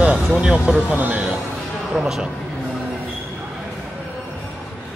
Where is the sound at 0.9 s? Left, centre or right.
Right.